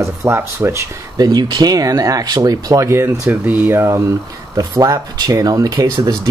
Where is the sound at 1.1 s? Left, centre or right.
Right.